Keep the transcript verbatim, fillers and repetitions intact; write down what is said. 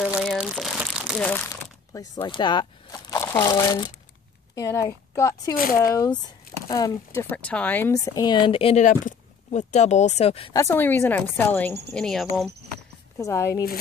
Netherlands, and, you know, places like that, Holland. And I got two of those um, different times and ended up with, with double. So that's the only reason I'm selling any of them, because I needed